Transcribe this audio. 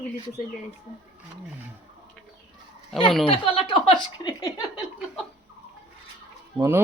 মনু। কলাটা ওয়াশ করে। মনু।